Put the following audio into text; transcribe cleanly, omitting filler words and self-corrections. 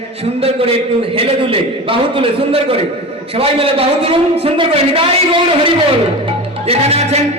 সুন্দর করে একটু হেলে দুলে বাহু তুলে সুন্দর করে সবাই মিলে বাহু তুলুন সুন্দর করে। নিতাই গৌর হরি বল। যেখানে আছেন।